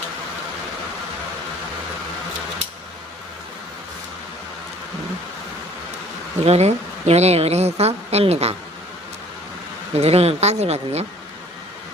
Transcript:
이거를 요래요래 해서 뺍니다. 누르면 빠지거든요.